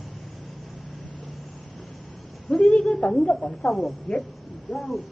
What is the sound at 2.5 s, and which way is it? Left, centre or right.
Speech, left.